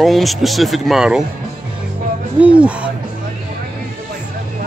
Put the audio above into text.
Own specific model. Woo.